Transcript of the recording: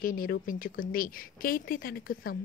నిరూపించుకుంది. కీర్తి తనకు.